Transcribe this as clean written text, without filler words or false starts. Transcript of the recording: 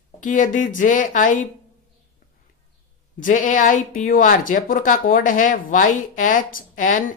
कि यदि JAIPUR Jaipur का कोड है YHN।